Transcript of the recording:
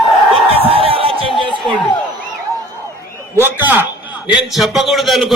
ఒక్కసారి ఆలోచన చేసుకోండి. నేను చెప్పకూడదు.